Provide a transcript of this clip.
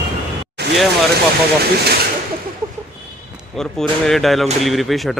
ये हमारे पापा का ऑफिस और पूरे मेरे डायलॉग डिलीवरी पे ही शटर।